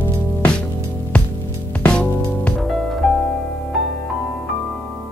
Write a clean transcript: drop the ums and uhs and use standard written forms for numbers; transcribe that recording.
(no speech)